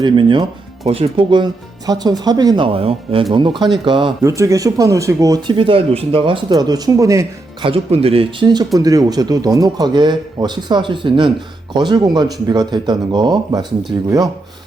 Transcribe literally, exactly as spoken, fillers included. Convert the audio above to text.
드리면요. 거실 폭은 사천사백이 나와요. 예, 넉넉하니까 이쪽에 소파 놓으시고 티비 다 놓으신다고 하시더라도 충분히 가족분들이, 친인척분들이 오셔도 넉넉하게 어, 식사하실 수 있는 거실 공간 준비가 되어 있다는 거 말씀드리고요.